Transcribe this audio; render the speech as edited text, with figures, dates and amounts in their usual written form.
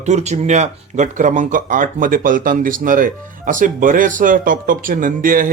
मथुर चिमण्या गट क्रमांक 8 मध्ये पलताना दिसणार आहे. असे बरेच टॉप टॉपचे नंदी आहे.